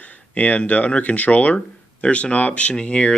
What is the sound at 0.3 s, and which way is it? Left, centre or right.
Speech, left.